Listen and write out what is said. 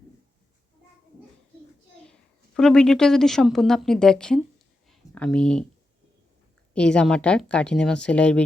পুরো ভিডিওটা যদি সম্পূর্ণ আপনি দেখেন, আমি এই জামাটার কাটিং এবং সেলাই।